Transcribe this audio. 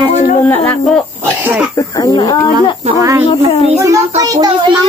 Sulo na nako. Mapriso man ka, pulis man.